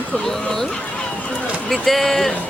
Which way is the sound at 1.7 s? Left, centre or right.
Centre.